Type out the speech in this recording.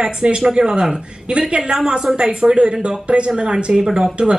വാക്സിനേഷനൊക്കെ ഉള്ളതാണ്. ഇവർക്ക് എല്ലാ മാസവും ടൈഫോയിഡ് വരും. ഡോക്ടറെ ചെന്ന് കാണിച്ചു കഴിയുമ്പോൾ ഡോക്ടർ